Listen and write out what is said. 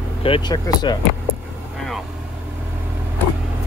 Okay, check this out. Now,